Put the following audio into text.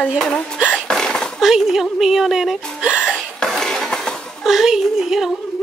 Dije que no. Ay, Dios mío, nene. Ay, Dios.